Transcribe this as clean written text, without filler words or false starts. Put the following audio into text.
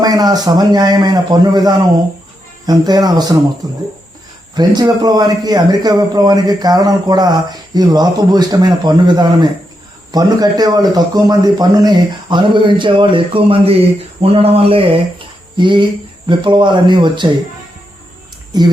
సమన్యాయమైన పన్ను విధానం ఎంతైనా అవసరమవుతుంది. ఫ్రెంచ్ విప్లవానికి, అమెరికా విప్లవానికి కారణం కూడా ఈ లోపభూయిష్టమైన పన్ను విధానమే. పన్ను కట్టేవాళ్ళు తక్కువ మంది, పన్నుని అనుభవించే వాళ్ళు ఎక్కువ మంది ఉండడం వల్లే ఈ విప్లవాలన్నీ వచ్చాయి. ఈ